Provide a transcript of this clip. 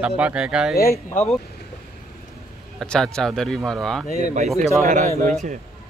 डब्बा कह का है? बाबू। अच्छा अच्छा, उधर भी मारो। हाँ ओके बाबू।